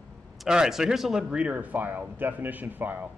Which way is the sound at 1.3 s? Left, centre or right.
Centre.